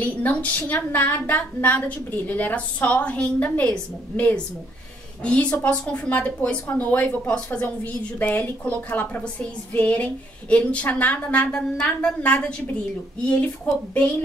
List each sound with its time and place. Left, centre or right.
0.0 s a woman's voice: centre